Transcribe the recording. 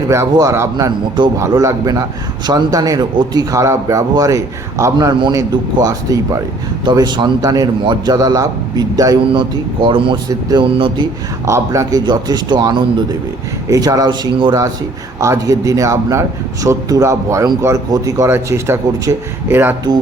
ব্যবহার আপনার মোটেও ভালো লাগবে না। সন্তানের অতি খারাপ ব্যবহারে আপনার মনে দুঃখ আসতেই পারে। তবে সন্তানের মর্যাদা লাভ, বিদ্যায় উন্নতি, কর্মক্ষেত্রে উন্নতি আপনাকে যথেষ্ট আনন্দ দেবে। এছাড়াও সিংহ রাশি, আজকের দিনে আপনার শত্রুরা ভয়ঙ্কর ক্ষতি করার চেষ্টা করছে। এরা।